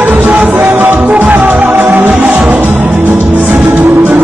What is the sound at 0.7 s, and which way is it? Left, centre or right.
Music, right.